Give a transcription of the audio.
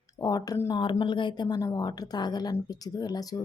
Water నార్మల్గా అయితే మనం వాటర్ తాగాలనిపించదు. ఇలా.